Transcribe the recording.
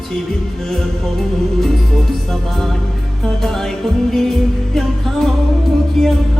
ชีวิตเธอคงสุขสบาย ถ้าได้คนดีอย่างเขาเคียง